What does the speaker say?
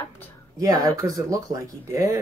Yeah, because it looked like he did.